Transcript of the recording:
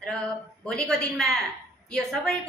र भोलिको दिनमा यो सबै।